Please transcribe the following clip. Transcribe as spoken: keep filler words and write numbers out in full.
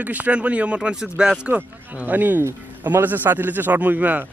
Student पनि हो म, ट्वेन्टी सिक्स ब्याचको। अनि मलाई चाहिँ साथीले चाहिँ सर्ट मुभीमा।